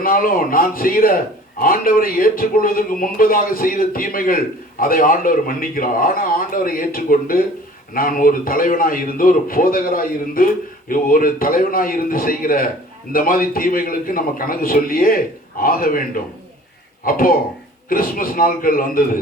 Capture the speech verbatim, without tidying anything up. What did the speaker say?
சொன்னாலும் நான் செய்கிற ஆண்டவரை ஏற்றுக்கொள்வதற்கு முன்பதாக செய்த தீமைகள் அதை ஆண்டவர் மன்னிக்கிறார். ஆனால் ஆண்டவரை ஏற்றுக்கொண்டு நான் ஒரு தலைவனாய் இருந்து, ஒரு போதகராய் இருந்து, ஒரு தலைவனாய் இருந்து செய்கிற இந்த மாதிரி தீமைகளுக்கு நம்ம கணக்கு சொல்லியே ஆக வேண்டும். அப்போ கிறிஸ்துமஸ் நாட்கள் வந்தது.